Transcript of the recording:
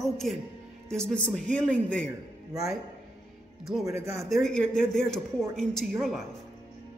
Broken. There's been some healing there, right? Glory to God. They're there to pour into your life.